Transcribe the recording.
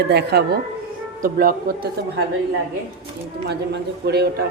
দেখাবো। তো ব্লগ করতে তো ভালোই লাগে, কিন্তু মাঝে মাঝে করে ওটা।